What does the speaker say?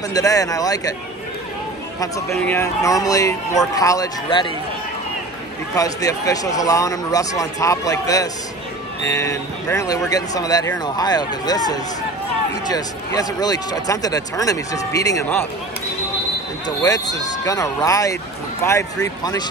Today, and I like it. Pennsylvania normally more college ready because the officials allowing them to wrestle on top like this. And apparently we're getting some of that here in Ohio because this is, he hasn't really attempted to turn him. He's just beating him up. And DeWitz is going to ride for 5-3, punishing.